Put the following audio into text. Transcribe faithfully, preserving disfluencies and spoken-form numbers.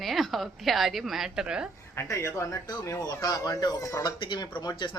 Okay, అది matter. అంటే ఏదో అన్నట్టు మేము ఒక అంటే ఒక ప్రొడక్ట్ కి మేము ప్రమోట్ చేసిన.